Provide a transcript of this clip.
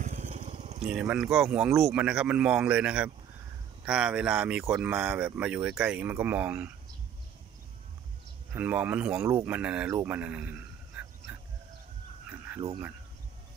นี่มันก็หวงลูกมันนะครับ มันมองเลยนะครับ ถ้าเวลามีคนมาแบบมาอยู่ใกล้ๆอย่างนี้มันก็มอง มันมองมันหวงลูกมันนะลูกมันนะ ลูกมัน